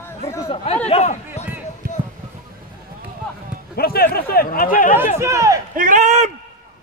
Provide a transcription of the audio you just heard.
Връщай се! Връщай се! Аче, аче! Играем!